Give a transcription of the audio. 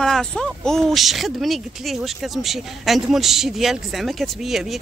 راسو وش خدمني. قلت ليه واش كتمشي عند مول الشي ديالك زعما كتبيع بيا؟